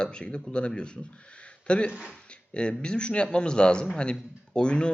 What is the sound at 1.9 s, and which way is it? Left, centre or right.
Speech, centre.